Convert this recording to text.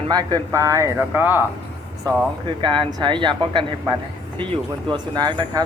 มากเกินไป แล้วก็ 2 คือการใช้ยาป้องกันเห็บหมัดที่อยู่บนตัวสุนัขนะครับ